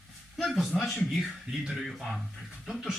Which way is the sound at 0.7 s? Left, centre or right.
Centre.